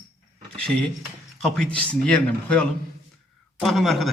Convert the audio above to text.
Şeyi, kapı iticisini yerine koyalım. Bakın arkadaşlar.